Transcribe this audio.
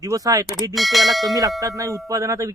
दिवस आहे, तर हे दिवस याला कमी लागतात नाही. उत्पादनाचा.